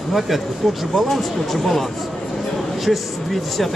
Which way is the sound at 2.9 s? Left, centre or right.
Centre.